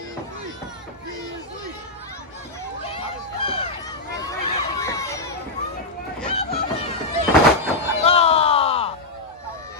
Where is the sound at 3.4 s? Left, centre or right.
Centre.